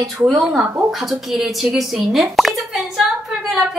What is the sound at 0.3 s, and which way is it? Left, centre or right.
A woman's voice, centre.